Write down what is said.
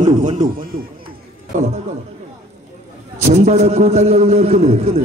ചെമ്പടക്കൂട്ടങ്ങൾ നേർക്കുന്നു.